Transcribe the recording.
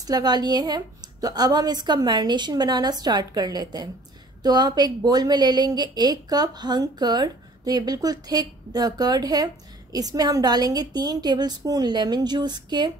लगा लिए हैं। तो अब हम इसका मैरिनेशन बनाना स्टार्ट कर लेते हैं। तो आप एक बोल में ले लेंगे 1 कप हंग कर्ड। तो ये बिल्कुल थिक कर्ड है। इसमें हम डालेंगे 3 tablespoon lemon juice के।